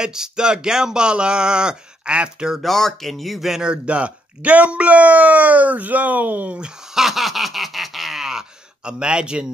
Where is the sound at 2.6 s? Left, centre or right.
Centre.